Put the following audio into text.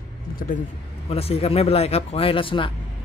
จะเป็นคนละสีกันไม่เป็นไรครับ ขอให้ลักษณะ